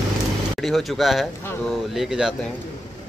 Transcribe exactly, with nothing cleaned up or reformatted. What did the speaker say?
Ready हो चुका है तो लेके जाते हैं।